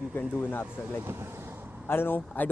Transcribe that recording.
You can do in abstract. Like, I don't know, I